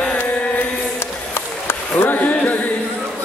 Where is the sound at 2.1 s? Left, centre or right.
Left.